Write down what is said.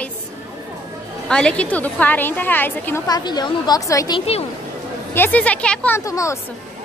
Olha aqui tudo, R$ 40 aqui no pavilhão, no box 81. E esses aqui é quanto, moço?